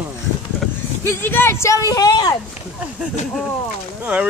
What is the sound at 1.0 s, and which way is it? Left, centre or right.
Speech, left.